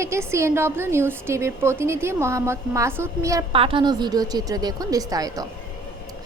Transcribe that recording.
থেকে CNW news টিভির প্রতিনিধি মোহাম্মদ মাসুদ মিয়ার পাঠানো ভিডিও চিত্র দেখুন বিস্তারিত।